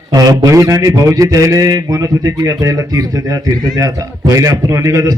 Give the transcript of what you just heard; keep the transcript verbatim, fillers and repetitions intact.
अ, बहीण आणि भाऊजी त्याले म्हणत होते की आता याला तीर्थ द्या, तीर्थ द्या. आता पहिले आपण अनेकदा.